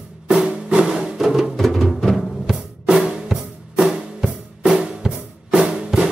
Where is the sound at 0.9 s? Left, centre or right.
Centre.